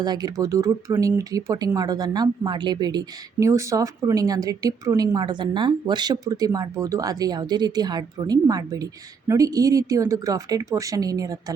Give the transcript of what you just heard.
ಆಗಿರ್ಬೋದು, root pruning, repotting ಮಾಡೋದನ್ನು ಮಾಡಲೇಬೇಡಿ. ನೀವು ಸಾಫ್ಟ್ ಪ್ರೂನಿಂಗ್ ಅಂದರೆ ಟಿಪ್ ಪ್ರೂನಿಂಗ್ ಮಾಡೋದನ್ನು ವರ್ಷ ಪೂರ್ತಿ ಮಾಡ್ಬೋದು, ಆದರೆ ಯಾವುದೇ ರೀತಿ ಹಾರ್ಡ್ ಪ್ರೂನಿಂಗ್ ಮಾಡಬೇಡಿ. ನೋಡಿ, ಈ ರೀತಿ ಒಂದು ಗ್ರಾಫ್ಟೆಡ್ ಪೋರ್ಷನ್ ಏನಿರುತ್ತಲ್ಲ.